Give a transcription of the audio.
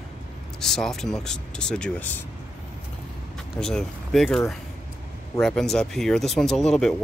Soft and looks deciduous. There's a bigger repens up here. This one's a little bit